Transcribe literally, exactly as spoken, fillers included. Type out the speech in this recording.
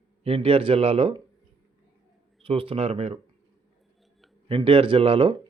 ఎన్టీఆర్ జిల్లాలో చూస్తున్నారు మీరు. ఎన్టీఆర్ జిల్లాలో.